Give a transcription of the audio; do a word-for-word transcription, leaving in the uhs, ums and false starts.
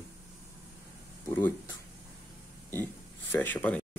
Por oito. E fecha parênteses.